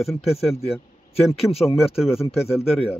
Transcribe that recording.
Peseldýäň. Sen kim şoň mertebesini peselder ýaly?